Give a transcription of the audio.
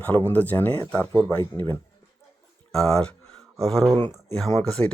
ভালো মন্দ জেনে তারপর বাইক নেবেন। আর ওভারঅল আমার কাছে।